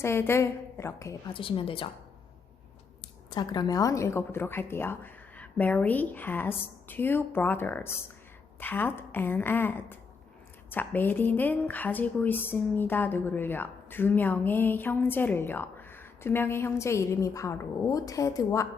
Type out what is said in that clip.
형제들 이렇게 봐주시면 되죠. 자, 그러면 읽어보도록 할게요. Mary has two brothers, Ted and Ed. 자, 메리는 가지고 있습니다. 누구를요? 두 명의 형제를요. 두 명의 형제 이름이 바로 테드와